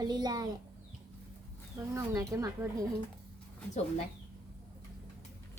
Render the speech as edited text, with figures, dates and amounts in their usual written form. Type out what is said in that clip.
ลีลาแหละ เบิ่งน้องน่าจะมักรสนี้แฮง มันสมได้